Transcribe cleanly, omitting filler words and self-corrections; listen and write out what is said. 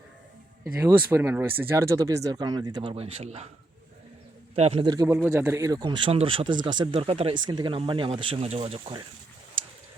এই যে হিউজ পরিমাণ রয়েছে, যার যত পিস দরকার আমরা দিতে পারবো ইনশাল্লাহ। তাই আপনাদেরকে বলবো, যাদের এরকম সুন্দর সতেজ গাছের দরকার তারা স্ক্রিন থেকে নাম্বার নিয়ে আমাদের সঙ্গে যোগাযোগ করেন।